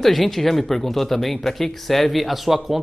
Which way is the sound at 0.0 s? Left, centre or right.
Centre.